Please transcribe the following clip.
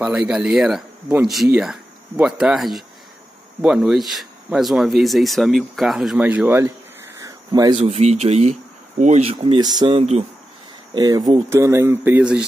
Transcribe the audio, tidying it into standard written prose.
Fala aí, galera, bom dia, boa tarde, boa noite. Mais uma vez aí seu amigo Carlos Magioli, mais um vídeo aí. Hoje começando, voltando à empresa de